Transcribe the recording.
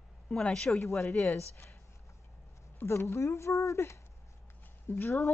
When I show you what it is. The Louvered Journal.